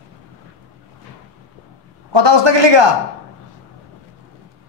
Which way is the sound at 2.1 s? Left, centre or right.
Right.